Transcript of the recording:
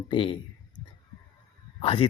అంటే అది.